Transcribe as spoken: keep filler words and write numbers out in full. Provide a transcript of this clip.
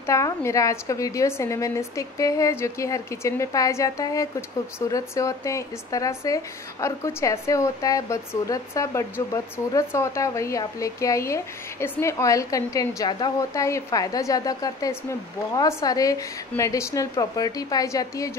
मेरा आज का video cinnamon stick पे है, जो कि हर किचन में पाया जाता है। कुछ खूबसूरत से होते हैं इस तरह से और कुछ ऐसे होता है बदसूरत सा, बट जो बदसूरत सा होता है वही आप लेके आइए। इसमें ऑयल कंटेंट ज़्यादा होता है, ये फ़ायदा ज़्यादा करता है। इसमें बहुत सारे मेडिसिनल प्रॉपर्टी पाई जाती है। जो।